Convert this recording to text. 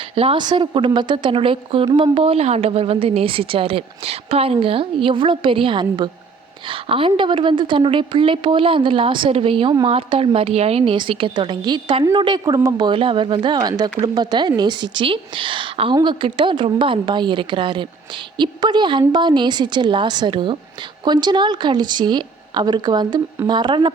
லாசரு குடும்பத்தை தன்னுடைய குடும்பம் போல் ஆண்டவர் வந்து நேசித்தார். பாருங்க, எவ்வளோ பெரிய அன்பு. ஆண்டவர் வந்து தன்னுடைய பிள்ளை போல அந்த லாசருவையும் மார்த்தாள் மரியாயும் நேசிக்க தொடங்கி தன்னுடைய குடும்பம் போல் அவர் வந்து அந்த குடும்பத்தை நேசித்து அவங்க கிட்ட ரொம்ப அன்பாக இருக்கிறாரு. இப்படி அன்பாக நேசித்த லாசரு கொஞ்ச நாள் கழித்து அவருக்கு வந்து மரண